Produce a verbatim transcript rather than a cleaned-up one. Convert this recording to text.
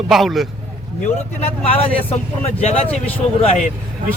भावलं? निवृत्तीनाथ महाराज हे संपूर्ण जगाचे विश्वगुरु आहेत.